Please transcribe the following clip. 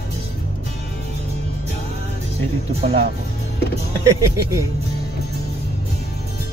Eh, dito pala ako.